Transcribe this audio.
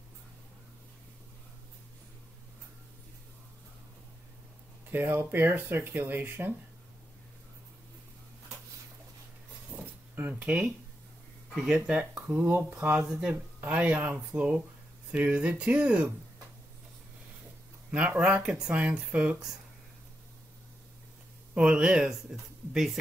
To help air circulation. Okay, to get that cool positive ion flow through the tube. Not rocket science, folks. Well, it is. It's basic.